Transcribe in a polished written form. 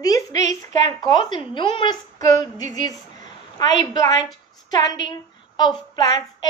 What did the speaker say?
These rays can cause numerous skull disease, eye blind, stunting of plants,